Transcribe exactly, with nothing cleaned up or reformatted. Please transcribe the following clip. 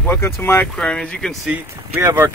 Welcome to my aquarium. As you can see, we have our